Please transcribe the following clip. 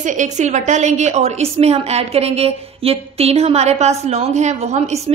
एक सिलवट्टा लेंगे और इसमें हम ऐड करेंगे, ये 3 हमारे पास लौंग हैं वो हम इसमें।